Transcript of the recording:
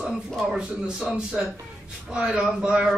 Sunflowers in the sunset, spied on by our